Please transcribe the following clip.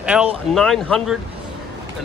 L900.